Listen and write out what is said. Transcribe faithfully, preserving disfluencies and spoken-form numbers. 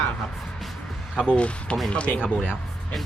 ครับ คาบู ผมเห็นเปลี่ยนคาบูแล้ว